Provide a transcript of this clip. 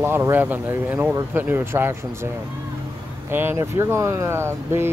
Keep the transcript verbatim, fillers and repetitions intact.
Lot of revenue in order to put new attractions in. And if you're gonna be